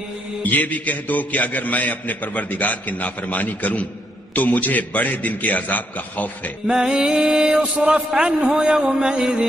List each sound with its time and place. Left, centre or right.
0.4 s a man's voice: left
6.7 s mantra: centre